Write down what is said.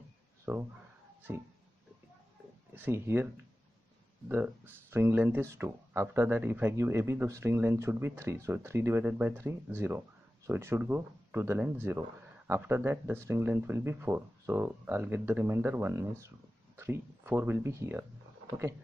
So see here the string length is 2. After that, if I give AB, the string length should be 3. So 3 divided by 3, 0. So it should go to the length 0. After that, the string length will be 4. So I'll get the remainder 1, means 3, 4 will be here. Okay.